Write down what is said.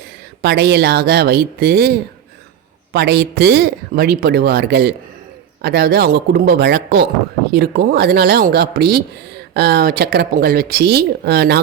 படையலாக வைத்து படைத்து வழிபடுவார்கள். அதாவது அவங்க குடும்ப வழக்கம் இருக்கும். அதனால் அவங்க அப்படி சக்கரை பொங்கல் வச்சு.